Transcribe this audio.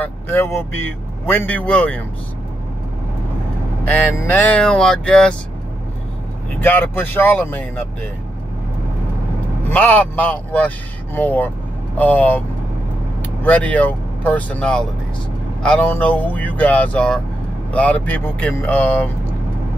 There will be Wendy Williams. And now I guess you got to put Charlamagne up there. My Mount Rushmore of radio personalities. I don't know who you guys are. A lot of people can